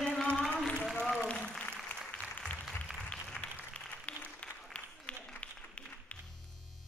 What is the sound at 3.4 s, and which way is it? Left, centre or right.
Applause, centre.